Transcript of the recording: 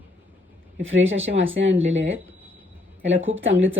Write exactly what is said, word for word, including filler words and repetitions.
हे फ्रेश असे मासे आणलेले आहेत. याला खूप चांगली चव.